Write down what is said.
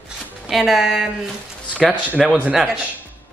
And Sketch, and that one's an etch.